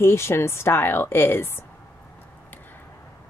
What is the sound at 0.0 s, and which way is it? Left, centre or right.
A woman's voice, left.